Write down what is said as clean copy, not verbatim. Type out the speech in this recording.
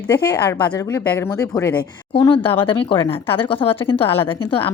দেখে আর বাজারগুলি ব্যাগের মধ্যে ভরে দেয়, কোনো দামাদামি করে না। তাদের কথাবার্তা কিন্তু আলাদা, কিন্তু।